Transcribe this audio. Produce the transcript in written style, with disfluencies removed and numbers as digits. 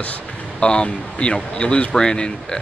You lose Brandon.